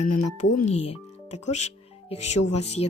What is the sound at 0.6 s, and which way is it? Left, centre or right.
Speech, left.